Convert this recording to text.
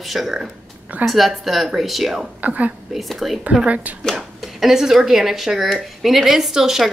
Sugar. Okay. So that's the ratio. Okay. Basically. Perfect. Yeah. And this is organic sugar. I mean, it is still sugar.